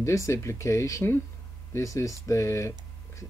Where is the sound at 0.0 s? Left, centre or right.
Left.